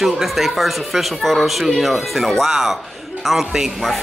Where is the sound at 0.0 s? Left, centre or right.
Centre.